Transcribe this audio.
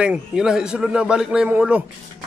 Yun na, isulod na, balik na imong ulo.